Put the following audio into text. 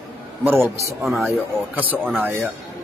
Mar walba soconaya oo ka soconaya.